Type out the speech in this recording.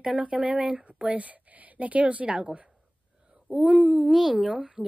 Mexicanos que me ven, pues les quiero decir algo. Un niño.